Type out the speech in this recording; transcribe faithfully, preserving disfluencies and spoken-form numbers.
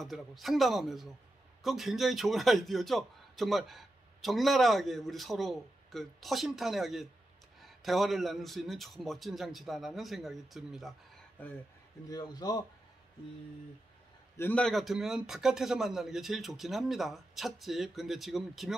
하더라고. 상담하면서. 그건 굉장히 좋은 아이디어죠. 정말 적나라하게 우리 서로 그 허심탄회하게 대화를 나눌 수 있는 좋은 멋진 장치다라는 생각이 듭니다. 예, 근데 여기서 이 옛날 같으면 바깥에서 만나는 게 제일 좋긴 합니다. 찻집. 근데 지금 김영